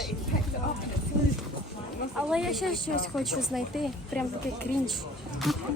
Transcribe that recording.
Але я ще щось хочу знайти, прям таке крінж.